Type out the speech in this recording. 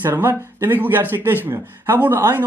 Var. Demek ki bu gerçekleşmiyor. Ha burada aynı